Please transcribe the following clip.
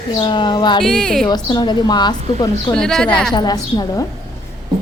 వాడు ఇక్కడ చూస్తున్నాడు కదా, మాస్క్ కొనుక్కొని వచ్చి వేషాలు వేస్తున్నాడు.